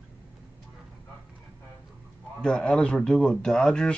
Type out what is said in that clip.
Got Alex Verdugo, Dodgers.